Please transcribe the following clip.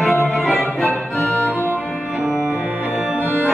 (no speech)